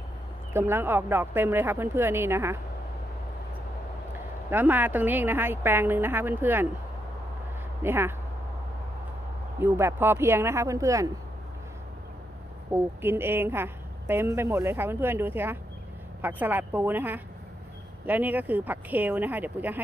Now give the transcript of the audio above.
กำลังออกดอกเต็มเลยค่ะเพื่อนๆนี่นะคะ แล้วมาตรงนี้อีกนะคะ อีกแปลงหนึ่งนะคะ เพื่อนๆนี่ค่ะ อยู่แบบพอเพียงนะคะ เพื่อนๆปลูกกินเองค่ะ เต็มไปหมดเลยค่ะเพื่อนๆดูสิคะผักสลัดปูนะคะ แล้วนี่ก็คือผักเคลนะคะ เดี๋ยวปูจะให้